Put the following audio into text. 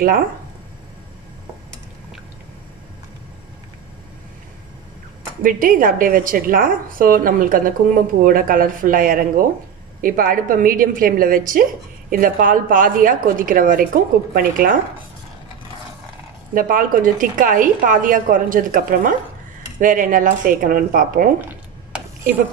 விட்டு இதை அப்படியே வச்சிடலாம். ஸோ நம்மளுக்கு அந்த குங்குமப்பூவோட கலர் ஃபுல்லாக இறங்கும். இப்போ அடுப்பை மீடியம் ஃப்ளேமில் வச்சு இந்த பால் பாதியாக கொதிக்கிற வரைக்கும் குக் பண்ணிக்கலாம். இந்த பால் கொஞ்சம் திக்காகி பாதியாக குறைஞ்சதுக்கப்புறமா வேறு என்னெல்லாம் சேர்க்கணும்னு பார்ப்போம். இப்போ